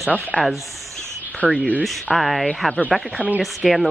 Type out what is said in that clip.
As per usual. I have Rebecca coming to scan